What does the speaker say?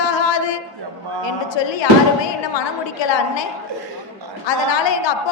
ஆகாது என்று சொல்லி யாருமே என்ன மனம் முடிக்கல அண்ணே. அதனால எங்க அப்பா.